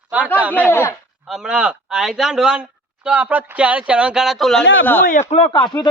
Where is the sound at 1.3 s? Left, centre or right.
Centre.